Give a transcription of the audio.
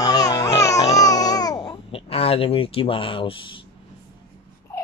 Ada Mickey Mouse.